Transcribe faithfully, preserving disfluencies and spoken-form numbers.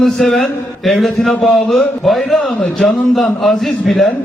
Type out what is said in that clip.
Seven, devletine bağlı, bayrağını canından aziz bilen.